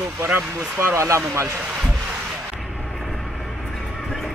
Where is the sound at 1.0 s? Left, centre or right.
Right.